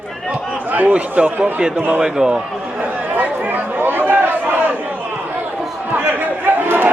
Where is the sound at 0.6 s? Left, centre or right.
Right.